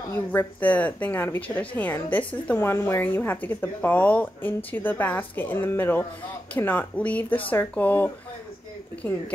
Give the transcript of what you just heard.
You rip the thing out of each other's hand. This is the one where you have to get the ball into the basket in the middle. Cannot leave the circle. You can